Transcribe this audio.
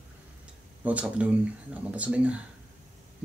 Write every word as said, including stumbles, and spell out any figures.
Boodschappen doen, allemaal dat soort dingen.